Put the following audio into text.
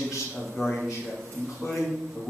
Of guardianship, including the